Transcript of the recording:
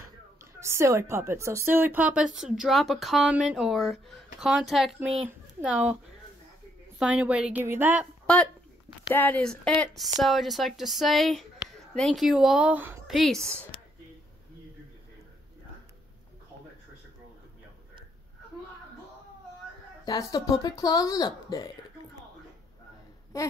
Silly Puppets. So Silly Puppets, drop a comment or contact me. I'll find a way to give you that. But that is it. So I'd just like to say thank you all. Peace. That's the Puppet Closet update.